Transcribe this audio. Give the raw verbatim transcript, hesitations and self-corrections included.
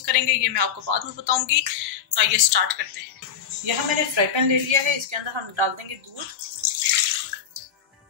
करेंगे ये मैं आपको बाद में बताऊंगी। तो आइए स्टार्ट करते हैं। यहाँ मैंने फ्राई पैन ले लिया है, इसके अंदर हम डाल देंगे दूध।